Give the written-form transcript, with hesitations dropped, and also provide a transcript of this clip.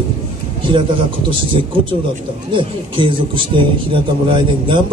平田が今年絶好調だったね、継続して平田も来年ナンバ